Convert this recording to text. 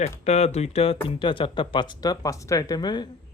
একটা, দুইটা, তিনটা, চারটা, পাঁচটা, পাঁচটা আইটেমে।